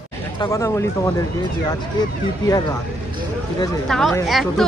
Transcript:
একটা কথা বলি তোমাদেরকে যে আজকে তৃতীয়ার রাত, ঠিক আছে? তাও এত।